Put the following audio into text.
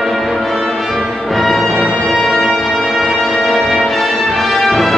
(no speech)